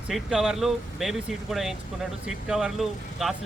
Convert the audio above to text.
Seat కవర్లు, baby seat కూడా వేయించుకున్నాడు. Seat కవర్లు కాస్ట్లీ.